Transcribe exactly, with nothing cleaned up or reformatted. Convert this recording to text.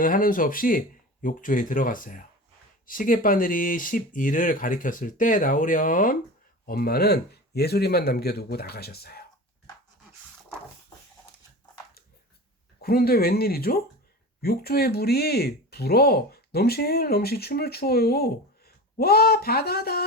하는 수 없이 욕조에 들어갔어요. 시계바늘이 십이를 가리켰을 때 나오렴. 엄마는 예솔이만 남겨두고 나가셨어요. 그런데 웬일이죠? 욕조에 물이 불어 넘실넘실 춤을 추어요. 와, 바다다!